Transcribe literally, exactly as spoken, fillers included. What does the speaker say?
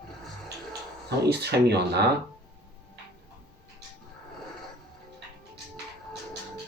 Są i strzemiona.